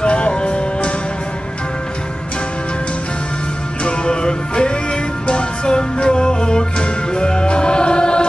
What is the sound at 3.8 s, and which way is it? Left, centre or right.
Music, left.